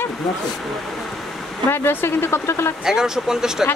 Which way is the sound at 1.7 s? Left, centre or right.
Left.